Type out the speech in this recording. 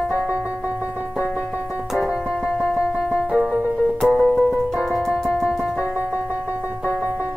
(no speech)